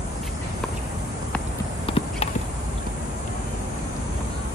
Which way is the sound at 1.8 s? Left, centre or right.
Left.